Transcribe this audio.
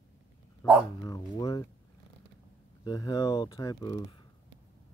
I don't know what the hell type of.